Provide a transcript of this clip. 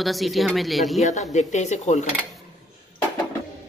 सीटी हमें ले ली दिया था। अब देखते हैं इसे खोल कर।